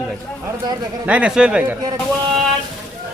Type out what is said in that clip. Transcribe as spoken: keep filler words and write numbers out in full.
नाही नाही, सोहेल भाई करा.